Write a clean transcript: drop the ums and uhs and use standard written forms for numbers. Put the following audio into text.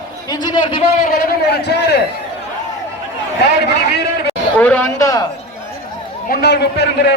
Engineer Diwakar வழங்கும் ஒரு சேரு. மாடுபிடி வீரர் ஒரு அண்டா. முன்னாள் முப்பெருந்துறை.